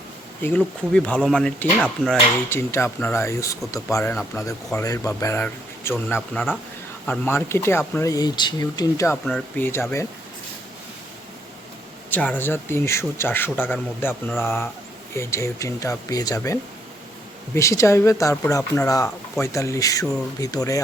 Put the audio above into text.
এগুলো খুবই ভালো মানের টিন। আপনারা এই টিনটা আপনারা ইউজ করতে পারেন আপনাদের ঘরের বা বেড়ার জন্য আপনারা। আর মার্কেটে আপনারা এই ঢেউ টিনটা আপনারা পেয়ে যাবেন 4300-400 টাকার মধ্যে আপনারা এই ঢেউ টিনটা পেয়ে যাবেন। বেশি চাইবে তারপরে আপনারা 4500-র ভিতরে।